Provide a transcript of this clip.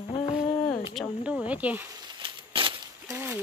Trồng đủ hết chị.